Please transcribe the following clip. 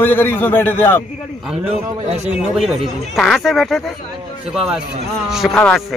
बजे करीब इसमें बैठे थे आप? हम लोग ऐसे ही 9 बजे बैठे थे। कहाँ से बैठे थे? शिकोहाबाद से। शिकोहाबाद से।